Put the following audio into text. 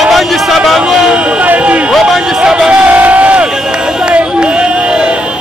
Obangisa bango, obangisa bango.